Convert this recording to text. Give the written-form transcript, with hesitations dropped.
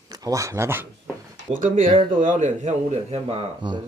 好吧，来吧。我跟别人都要2500、2800。